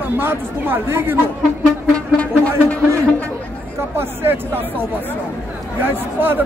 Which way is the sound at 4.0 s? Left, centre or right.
Right.